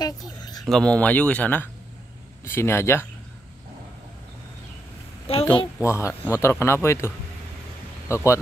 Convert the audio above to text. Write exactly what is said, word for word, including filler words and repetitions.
Nggak mau maju ke sana? Di sini aja. Itu, wah, motor kenapa itu? Nggak kuat.